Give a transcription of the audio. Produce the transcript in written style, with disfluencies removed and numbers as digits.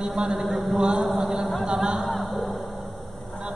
5 dari grup 2, panggilan pertama.